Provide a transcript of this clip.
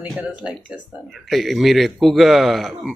అన్ని colours like చేస్తాను. అంటే మీరు ఎక్కువగా.